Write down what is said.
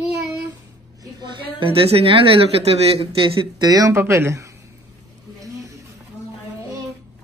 Te enseñarle lo que te dieron papeles.